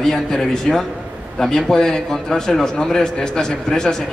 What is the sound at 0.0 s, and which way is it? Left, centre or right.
A man's voice, centre.